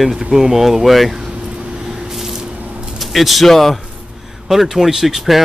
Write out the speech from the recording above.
The boom all the way. It's 126 pounds.